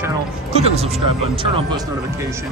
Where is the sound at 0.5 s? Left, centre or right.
Centre.